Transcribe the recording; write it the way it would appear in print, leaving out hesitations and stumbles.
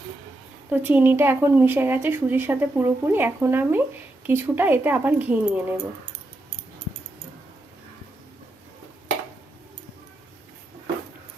তো চিনিটা এখন মিশে গেছে সুজির সাথে পুরোপুরি। এখন আমি কিছুটা এতে আবার ঘি নিয়ে নেব।